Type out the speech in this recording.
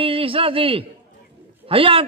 Isa ji. Haya.